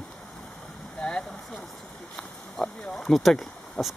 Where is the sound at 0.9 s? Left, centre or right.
Centre.